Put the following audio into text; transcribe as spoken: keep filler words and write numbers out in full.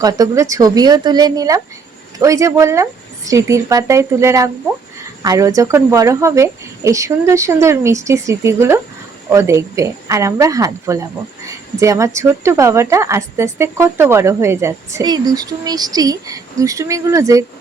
কতগুলো ছবিও তুলে নিলাম। ওই যে বললাম, স্মৃতির পাতায় তুলে রাখবো। আর ও যখন বড় হবে, এই সুন্দর সুন্দর মিষ্টি স্মৃতিগুলো ও দেখবে আর আমরা হাত বোলাবো যে আমার ছোট্ট বাবাটা আস্তে আস্তে কত বড় হয়ে যাচ্ছে। এই দুষ্টু মিষ্টি দুষ্টুমিগুলো যে।